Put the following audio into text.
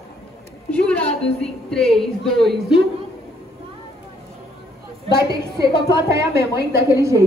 Jurados em 3, 2, 1. Vai ter que ser com a plateia mesmo, hein? Daquele jeito.